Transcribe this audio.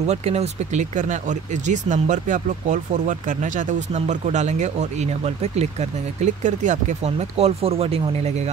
Forward करना है उस पर क्लिक करना है और जिस नंबर पे आप लोग कॉल फॉरवर्ड करना चाहते हैं उस नंबर को डालेंगे और इनेबल पे क्लिक कर देंगे। क्लिक करते ही आपके फ़ोन में कॉल फॉरवर्डिंग होने लगेगा।